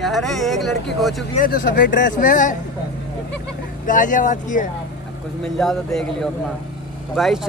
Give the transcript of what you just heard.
अरे एक लड़की खो चुकी है जो सफेद ड्रेस में है, गाजियाबाद की है। कुछ मिल जाए तो देख लियो अपना। गाइस।